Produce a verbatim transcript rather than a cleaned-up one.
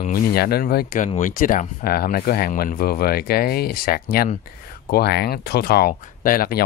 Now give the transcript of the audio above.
Nguyễn Như Nhã đến với kênh Nguyễn Chí Đầm. À, hôm nay cửa hàng mình vừa về cái sạc nhanh của hãng Total. Đây là cái dòng.